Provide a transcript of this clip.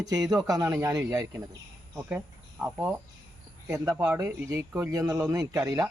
ചെയ്തു നോക്കാമെന്നാണ് ഞാൻ വിചാരിക്കുന്നത്. ഓക്കെ, അപ്പോൾ എന്താ പാട്, വിജയിക്കോ ഇല്ല എന്നുള്ളതൊന്നും എനിക്കറിയില്ല.